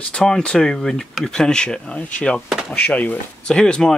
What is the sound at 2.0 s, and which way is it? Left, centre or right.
Speech, left.